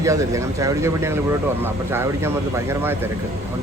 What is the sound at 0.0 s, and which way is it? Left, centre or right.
Speech, centre.